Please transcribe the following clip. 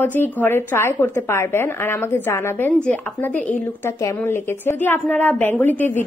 সহজেই ঘরে ট্রাই করতে পারবেন। আর আমাকে জানাবেন যে আপনাদের এই লুকটা কেমন লেগেছে। যদি আপনারা বেঙ্গলিতে।